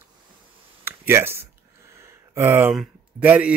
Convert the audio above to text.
Yes. That